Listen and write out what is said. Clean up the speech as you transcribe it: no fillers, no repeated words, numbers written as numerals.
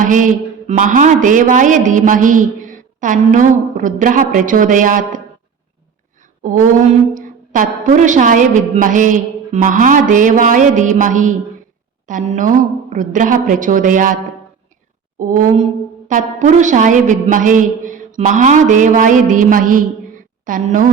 మహాదేవాయ ధీమహి తన్నో రుద్రః ప్రచోదయాత్. ఓం తత్పురుషాయ విద్మహే మహాదేవాయ ధీమహి తన్నో రుద్రః ప్రచోదయాత్. ఓం తత్పురుషాయ విద్మహే మహాదేవాయ ధీమహి తన్నో.